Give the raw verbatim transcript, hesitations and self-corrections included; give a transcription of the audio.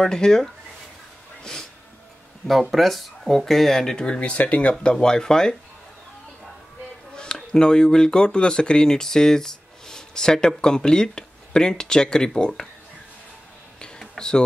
Here. Now press OK and it will be setting up the Wi-Fi. Now you will go to the screen, it says setup complete, print check report. So